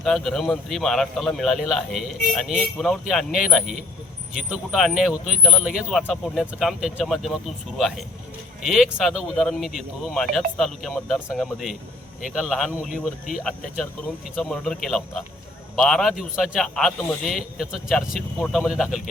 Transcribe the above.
का गृहमंत्री महाराष्ट्राला मिळालेला आहे आणि कुणावरती अन्याय नाही. जिथं कुठं अन्याय होतोय त्याला लगेच वाचा फोडण्याचं काम त्यांच्या माध्यमातून सुरू आहे. एक साधं उदाहरण मी देतो. माझ्याच तालुक्या मतदारसंघामध्ये एका लहान मुलीवरती अत्याचार करून तिचा मर्डर केला होता. 12 दिवसाच्या आतमध्ये त्याचं चार्जशीट कोर्टामध्ये दाखल केलं.